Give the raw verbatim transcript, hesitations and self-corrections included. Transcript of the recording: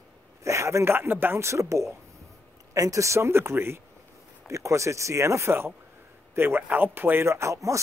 They haven't gotten the bounce of the ball. And to some degree, because it's the N F L, they were outplayed or outmuscled.